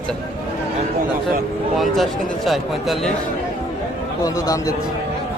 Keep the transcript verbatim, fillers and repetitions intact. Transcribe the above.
আচ্ছা, পঞ্চাশ কিন্তু চাই, পঁয়তাল্লিশ পর্যন্ত দাম দিচ্ছে।